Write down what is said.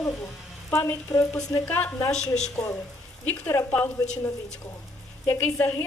Пам'ять про випускника нашої школи Віктора Павловича Новіцького, який загинув.